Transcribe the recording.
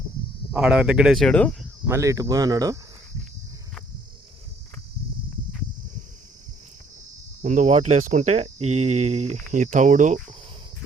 ఆడ దగ్గరేసాడు, మళ్ళీ ఇటు పోయినాడు. ముందు వాటిలో వేసుకుంటే ఈ తౌడు.